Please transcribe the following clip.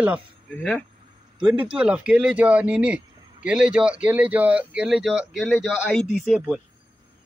2012 kelecho nini? Kelecho I disabled.